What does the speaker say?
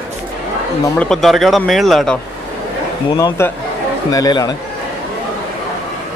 നമ്മളിപ്പോൾ ദർഗയുടെ മേളിലാട്ടോ, മൂന്നാമത്തെ നിലയിലാണ്.